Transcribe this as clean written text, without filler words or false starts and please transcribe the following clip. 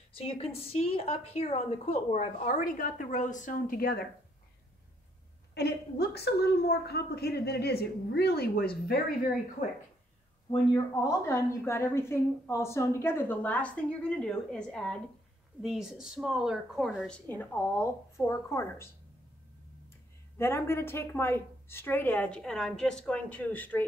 So you can see up here on the quilt where I've already got the rows sewn together. And it looks a little more complicated than it is. It really was very, very quick. When you're all done, you've got everything all sewn together. The last thing you're going to do is add these smaller corners in all four corners. Then I'm going to take my straight edge and I'm just going to straighten.